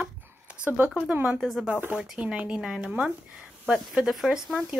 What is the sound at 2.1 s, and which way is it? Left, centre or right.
Speech, right.